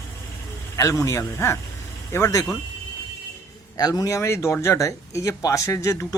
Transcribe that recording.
অ্যালুমিনিয়ামের। হ্যাঁ, এবার দেখুন অ্যালুমিনিয়ামের এই দরজাটায় এই যে পাশের যে দুটো